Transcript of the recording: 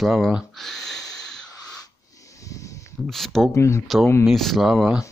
Spoken Tomislava.